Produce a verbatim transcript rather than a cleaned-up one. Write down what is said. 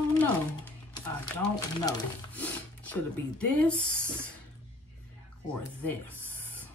Don't know. I don't know. Should it be this or this?